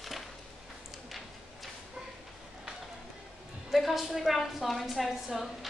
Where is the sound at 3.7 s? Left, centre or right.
Centre.